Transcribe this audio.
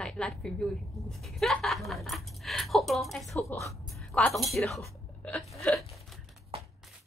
Like live preview with me. Hook lor, S hook lor，挂东西的 hook.